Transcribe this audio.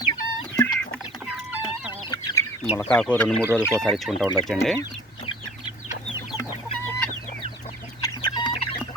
ములకాకు 2-3 రోజులకు ఒకసారి ఇచ్చుకుంటూ ఉండొచ్చండి.